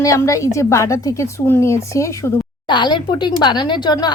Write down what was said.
আমরা এই যে বাডা থেকে চুন নিয়েছি শুধু তালের পুডিং বানানোর জন্য।